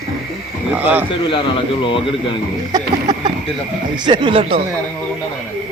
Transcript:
പൈസ തരൂല വ്ളോഗ് എടുക്കുകയാണെങ്കിൽ. പൈസ തരൂല കേട്ടോ. നേരങ്ങൾ കൊണ്ടാണ് അങ്ങനെ.